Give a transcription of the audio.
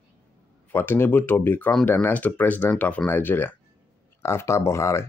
for Tinubu to become the next president of Nigeria after Buhari.